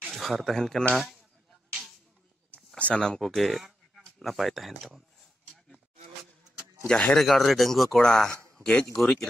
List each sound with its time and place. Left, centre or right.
0.0 s speech: centre
0.9 s speech: centre
2.8 s speech: centre
3.2 s speech: centre
6.9 s speech: centre
7.2 s speech: centre
8.9 s speech: centre